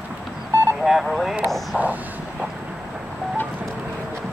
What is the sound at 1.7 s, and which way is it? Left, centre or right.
Speech, centre.